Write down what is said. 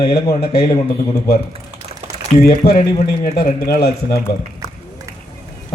இளங்கோ அண்ணன் கையில் கொண்டு வந்து கொடுப்பார். இது எப்போ ரெடி பண்ணீங்கன்னு கேட்டால் 2 நாள் ஆச்சுன்னா பார்.